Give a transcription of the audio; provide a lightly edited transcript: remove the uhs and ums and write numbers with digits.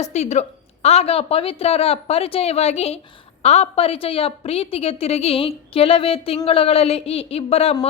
ನಡೆಸ್ತಿದ್ರು. ಆಗ ಪವಿತ್ರರ ಪರಿಚಯವಾಗಿ ಆ ಪರಿಚಯ ಪ್ರೀತಿಗೆ ತಿರುಗಿ ಕೆಲವೇ ತಿಂಗಳುಗಳಲ್ಲಿ ಈ ಇಬ್ಬರ.